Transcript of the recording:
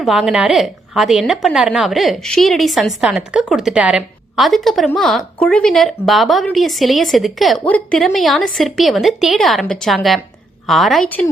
வாங்கினாரு. அதை என்ன பண்ணாருன்னா அவரு ஷீரடி சன்ஸ்தானத்துக்கு கொடுத்துட்டாரு. அதுக்கப்புறமா குழுவினர் பாபாவினுடைய சிலையை செதுக்க ஒரு திறமையான சிற்பியை வந்து தேட ஆரம்பிச்சாங்க. ஆராய்ச்சியின்